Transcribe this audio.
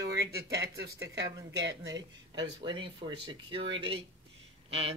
Detectives to come and get me. I was waiting for security, and